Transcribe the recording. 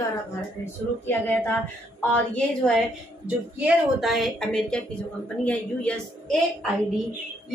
द्वारा भारत में शुरू किया गया था। और ये जो है जो केयर होता है, अमेरिका की जो कंपनी है USAID।